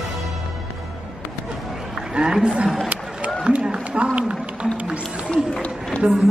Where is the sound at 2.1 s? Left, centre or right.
Centre.